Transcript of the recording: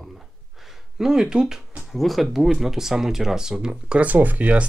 Ну и тут выход будет на ту самую террасу. Кроссовки я